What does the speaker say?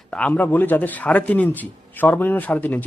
আমরা বলি যাদের 3.5 ইঞ্চি, সর্বনিম্ন 3.5 ইঞ্চি।